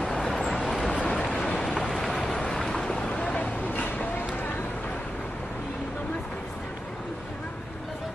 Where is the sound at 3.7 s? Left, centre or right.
Left.